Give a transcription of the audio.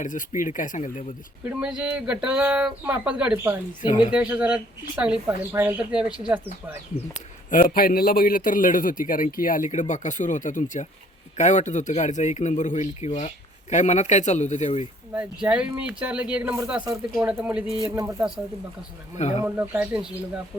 गाडीचं स्पीड काय सांगाल त्याबद्दल? स्पीड म्हणजे गटाला मापात गाडी पळाली, सेमी त्यापेक्षा जरा चांगली पळाली, फायनल तर त्यापेक्षा जास्तच पळाली. फायनलला बघितलं तर लढत होती, कारण की अलीकडे बकासूर होता तुमच्या. काय वाटत होतं, गाडीचा एक नंबर होईल किंवा काय मनात काय चालू होतं त्यावेळी? नाही, ज्यावेळी मी विचारलं की एक नंबर तासावरती कोण आहे, तर म्हणले ती एक नंबर तासावरती बकासूर आहे. म्हणजे म्हटलं काय टेन्शन नका आपण.